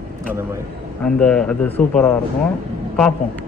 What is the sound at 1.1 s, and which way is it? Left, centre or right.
A man's voice, centre.